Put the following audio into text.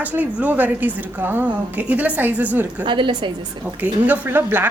Actually இவ்வளோ varieties இருக்கா? Okay, இதில் சைஸஸும் இருக்குது. அதில் சைஸஸ். ஓகே, இங்கே ஃபுல்லாக பிளாக்.